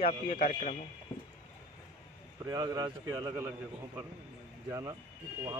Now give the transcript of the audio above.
आपकी ये कार्यक्रम है? प्रयागराज के अलग अलग जगहों पर जाना, वहाँ।